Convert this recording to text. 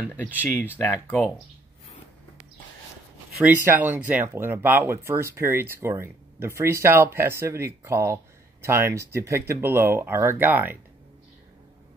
Achieves that goal. Freestyle example in a bout with first period scoring. The freestyle passivity call times depicted below are a guide.